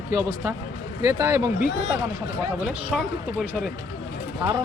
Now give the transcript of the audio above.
কি অবস্থা, ক্রেতা এবং বিক্রেতাগণের সাথে কথা বলে সংক্ষিপ্ত পরিসরে ধারণা।